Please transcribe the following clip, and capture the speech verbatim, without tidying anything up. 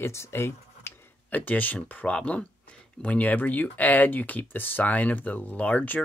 It's a addition problem. Whenever you add, you keep the sign of the larger.